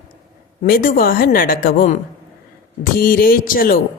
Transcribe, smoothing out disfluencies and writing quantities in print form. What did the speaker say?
மெதுவாக நடக்கவும். धीरे चलो.